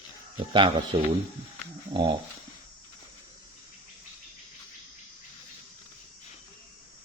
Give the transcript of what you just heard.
แล้ว9กับ0ออก